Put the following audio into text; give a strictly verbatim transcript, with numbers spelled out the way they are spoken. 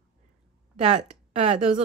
That, uh, those little